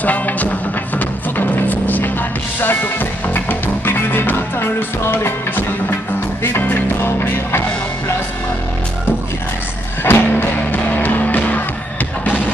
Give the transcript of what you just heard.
Faudra peut-être songer à les adopter. Les lever le matin, le soir les coucher. Et peut-être dormir à leur place pour qu'ils restent.